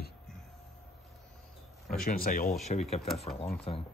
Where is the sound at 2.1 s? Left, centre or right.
Left.